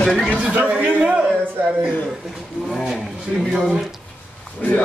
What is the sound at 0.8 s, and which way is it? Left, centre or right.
Speech, right.